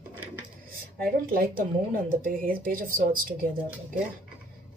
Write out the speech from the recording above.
I don't like the Moon and the Page of Swords together, okay?